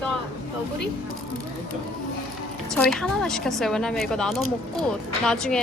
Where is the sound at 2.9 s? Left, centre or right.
Centre.